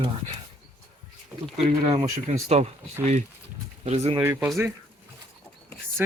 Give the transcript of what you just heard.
Так. Тут перевіряємо, щоб він став в свої резинові пази. Все.